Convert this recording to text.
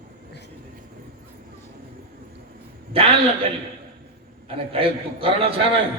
ધ્યાન ન કર્યું અને કહ્યું, તું કર્ણ છે ને?